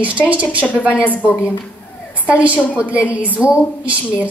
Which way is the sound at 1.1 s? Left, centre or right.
Centre.